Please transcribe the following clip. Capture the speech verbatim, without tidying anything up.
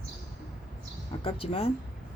아깝지만.